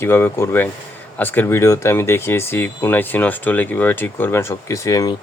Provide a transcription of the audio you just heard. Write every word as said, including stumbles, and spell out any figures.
কীভাবে করবেন। আজকের ভিডিওতে আমি দেখিয়েছি কোন আইসি নষ্ট হলে কীভাবে ঠিক করবেন, সব কিছুই আমি।